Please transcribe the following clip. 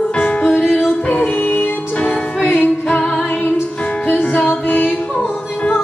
But it'll be a different kind, 'cause I'll be holding on.